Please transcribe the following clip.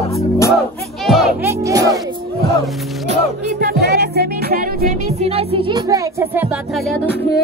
Itaquera é cemitério de MC, nós se diverte. Essa é batalha do quê?